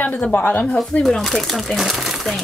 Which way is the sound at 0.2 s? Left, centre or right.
Left.